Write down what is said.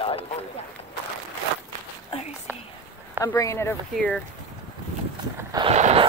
Let me see. I'm bringing it over here.